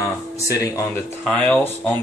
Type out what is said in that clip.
sitting on the tiles on